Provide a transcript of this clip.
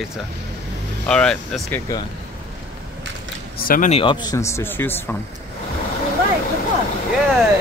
Later. All right, let's get going. So many options to choose from. You like the park? Yeah.